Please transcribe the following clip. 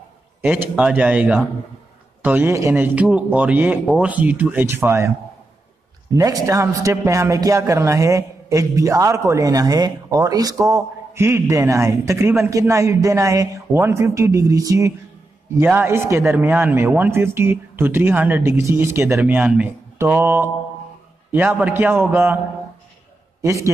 H आ जाएगा। तो ये NH2 और ये OC2H5। Next हम स्टेप में हमें क्या करना है, HBr को लेना है और इसको हीट देना है। तकरीबन कितना हीट देना है, 150 डिग्री सी या इसके दरमियान में, 150 to 300 degree C इसके दरमियान में। तो यहाँ पर क्या होगा, इसके।